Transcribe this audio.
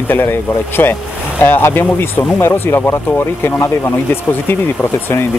Le regole, cioè abbiamo visto numerosi lavoratori che non avevano i dispositivi di protezione.